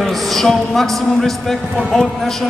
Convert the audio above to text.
Show maximum respect for both national.